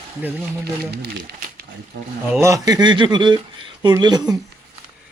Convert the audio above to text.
ഇല്ല, ഇതിലൊന്നുമില്ലല്ലോ. അള്ളാ, ഇതിന്റെ ഉള്ളിലൊന്നും.